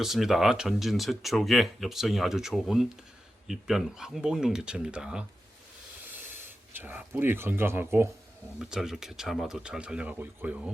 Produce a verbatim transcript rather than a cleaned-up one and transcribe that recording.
그렇습니다. 전진 세촉의 엽성이 아주 좋은 입변 황복룡 개체입니다. 자, 뿌리 건강하고 밑자리 이렇게 자마도 잘 달려가고 있고요.